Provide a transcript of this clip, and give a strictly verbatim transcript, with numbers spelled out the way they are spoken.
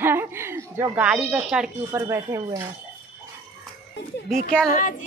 जो गाड़ी पर चढ़ के ऊपर बैठे हुए हैं। बीकेल।